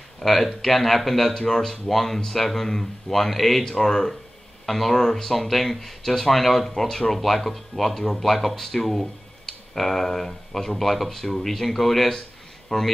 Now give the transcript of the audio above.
It can happen that yours 1718 or another something. Just find out what your Black Ops 2 region code is. For me,